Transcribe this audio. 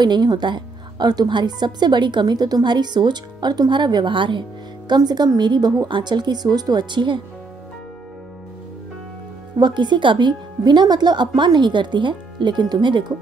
नहीं होता है। और तुम्हारी सबसे बड़ी कमी तो तुम्हारी सोच और तुम्हारा व्यवहार है। कम से कम मेरी बहू आंचल की सोच तो अच्छी है, वह किसी का भी बिना मतलब अपमान नहीं करती है। लेकिन तुम्हें देखो।